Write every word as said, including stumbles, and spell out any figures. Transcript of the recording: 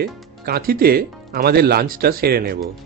কাঁথিতে আমাদের লাঞ্চটা সেরে নেব।